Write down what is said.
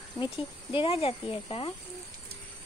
मीठी डेरा जाती है का?